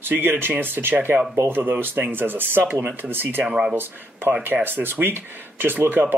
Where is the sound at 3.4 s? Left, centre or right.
Centre.